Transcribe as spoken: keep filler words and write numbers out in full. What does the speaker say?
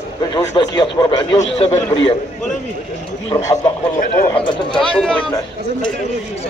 جوج باكيات ب أربعمية وستة ألف ريال. شرب حبه قبل الفطور وحبه تتعشى وبغيت تنعس.